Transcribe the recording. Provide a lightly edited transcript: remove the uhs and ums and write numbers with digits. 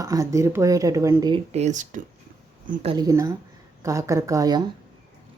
అదిరిపోయేటటువంటి taste కలిగిన కాకరకాయ.